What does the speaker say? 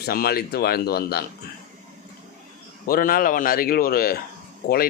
சமாளித்து வாழ்ந்து வந்தான். ஒரு நாள் அவன் அருகில் ஒரு கொலை.